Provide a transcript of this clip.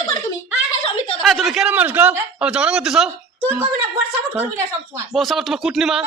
তুমি হ্যাঁ, সব মিথ্যে কথা। তুমি কেন মানুষ গো, আবার ঝগড়া করতেছ? তুই কবি না, হোয়াটসঅ্যাপ করবি না সবসময়। বস আবার তোমার কুটনি মা।